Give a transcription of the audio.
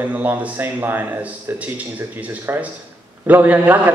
Along the same line as the teachings of Jesus Christ. เรายังรักกัน